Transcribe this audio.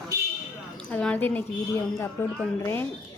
அதனால தான் இன்றைக்கி வீடியோ வந்து அப்லோட் பண்ணுறேன்.